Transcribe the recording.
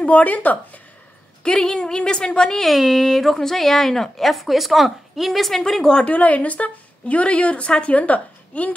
बढ्यो नि त। के अरे, इन्भेस्टमेन्ट पनि रोक्नु छ यहाँ, होइन, एफको यसको इन्भेस्टमेन्ट पनि घट्यो। ल हेर्नुहोस् त, यो र यो साथी हो नि त।